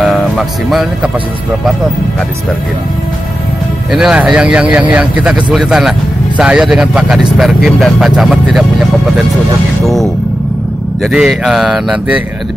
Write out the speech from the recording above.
Maksimal ini kapasitas berapa ton, Kadis Perkim? Inilah yang kita kesulitan lah. Saya dengan Pak Kadis Perkim dan Pak Camat tidak punya kompetensi untuk itu. Jadi nanti.